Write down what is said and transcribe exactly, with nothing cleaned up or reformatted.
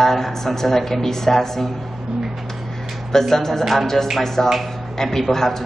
Sometimes I can be sassy. But sometimes I'm just myself and people have to.